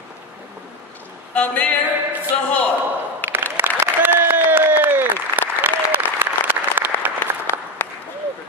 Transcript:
Amir Zahor. Hey!